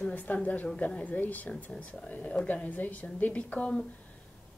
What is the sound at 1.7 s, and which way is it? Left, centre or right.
Speech, centre.